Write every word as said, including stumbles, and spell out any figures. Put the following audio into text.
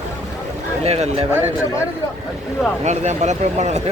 വിലയിടല്ലേ, വിലയിടല്ലേ. നിങ്ങളത് ഞാൻ പലപ്പോഴും പറഞ്ഞു.